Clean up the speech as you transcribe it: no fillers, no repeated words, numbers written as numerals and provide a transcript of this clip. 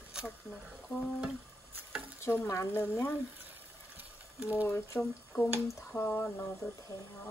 컵 넣고 좀 많으면 물 조금 더 넣어도 돼요.